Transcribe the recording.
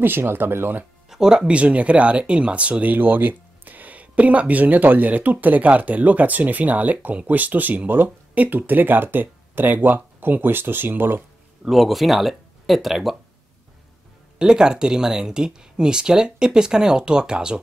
Vicino al tabellone. Ora bisogna creare il mazzo dei luoghi. Prima bisogna togliere tutte le carte locazione finale con questo simbolo e tutte le carte tregua con questo simbolo. Luogo finale e tregua. Le carte rimanenti mischiale e pescane 8 a caso.